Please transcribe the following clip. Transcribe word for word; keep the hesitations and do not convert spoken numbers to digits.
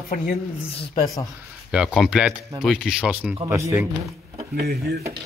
Von hier hinten ist es besser. Ja, komplett durchgeschossen, das Ding. Nee, hier.